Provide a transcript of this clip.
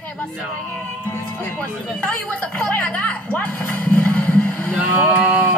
No. Of course it does. Tell you what the fuck I got. What? No.